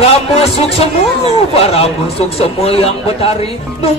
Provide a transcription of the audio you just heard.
Parama suksma, parama suksma Hyang Betari.